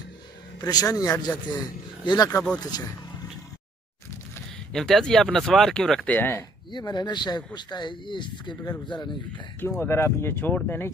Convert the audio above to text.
परेशानी हट जाते हैं। ये इलाका बहुत अच्छा है। इम्तियाज़ जी, आप नसवार क्यों रखते हैं? ये मेरा नशा है, कुश्ता है, ये इसके बगैर गुजारा नहीं होता है। क्यों, अगर आप ये छोड़ दें नहीं?